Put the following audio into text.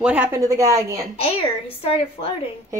What happened to the guy again? Air. He started floating. He